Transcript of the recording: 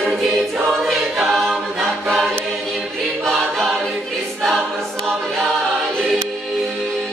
Детены там на колени припадали, Христа прославляли.